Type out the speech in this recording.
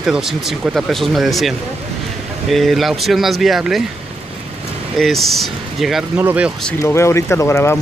250 pesos me decían. La opción más viable es llegar, no lo veo, si lo veo ahorita lo grabamos.